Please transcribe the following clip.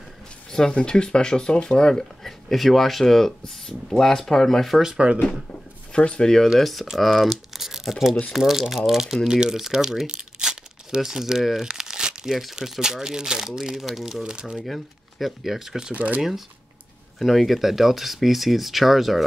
It's nothing too special so far. If you watch the last part of my first part of the first video of this, I pulled a Smeargle Holo from the Neo Discovery. So this is a EX Crystal Guardians, I believe. I can go to the front again. Yep, EX Crystal Guardians. I know you get that Delta Species Charizard.